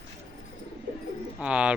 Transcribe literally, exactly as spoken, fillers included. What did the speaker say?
আর।